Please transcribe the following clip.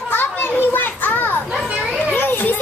Up and he went up.